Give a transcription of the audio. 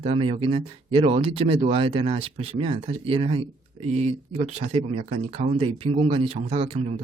그 다음에 여기는 얘를 어디쯤에 놓아야 되나 싶으시면 사실 얘를 이것도 자세히 보면 약간 이 가운데 이 빈 공간이 정사각형 정도.